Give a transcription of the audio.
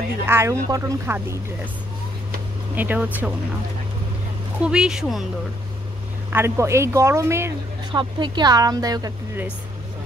আড়ং cotton khadi dress. এটা হচ্ছে ওড়না, খুবই সুন্দর। আর এই গরমের সব থেকে আরামদায়ক একটা ড্রেস।